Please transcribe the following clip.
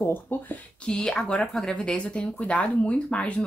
Corpo, que agora com a gravidez eu tenho cuidado muito mais do meu